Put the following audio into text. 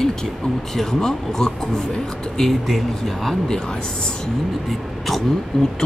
Qui est entièrement recouverte et des lianes, des racines, des troncs ont